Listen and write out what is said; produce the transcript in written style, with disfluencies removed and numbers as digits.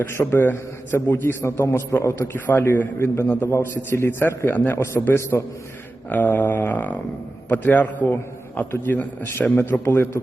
Якщо би це був дійсно томос про автокефалію, він би надавався цілій церкві, а не особисто патріарху, а тоді ще митрополиту.